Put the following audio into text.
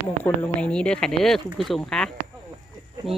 มงคลลงในนี้เด้อค่ะเด้อคุณผู้ชมคะ นี่